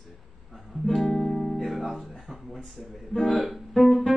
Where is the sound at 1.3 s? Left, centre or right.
Centre.